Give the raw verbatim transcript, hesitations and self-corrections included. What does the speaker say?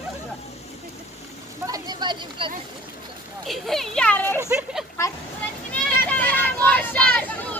Facem, facem, Iarăși! Moș.